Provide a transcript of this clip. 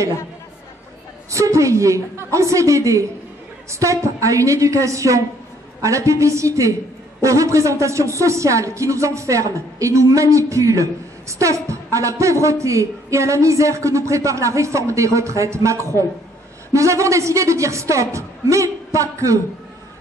Sous-payés, en CDD. Stop à une éducation, à la publicité, aux représentations sociales qui nous enferment et nous manipulent. Stop à la pauvreté et à la misère que nous prépare la réforme des retraites Macron. Nous avons décidé de dire stop, mais pas que.